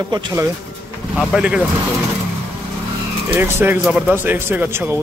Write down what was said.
आपको अच्छा लगे आप भाई लेके जा सकते हो। ये देखो एक से एक ज़बरदस्त, एक से एक अच्छा कबूतर।